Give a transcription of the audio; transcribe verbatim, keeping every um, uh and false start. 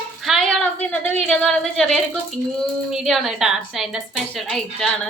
Hi all, അപ്പൊ ഇന്നത്തെ video എന്ന് പറയുന്നത് ചെറിയൊരു കുക്കിംഗ് വീഡിയോ ആണ് കേട്ടോ. അർഷാന്റെ സ്പെഷ്യൽ ഐറ്റം ആണ്.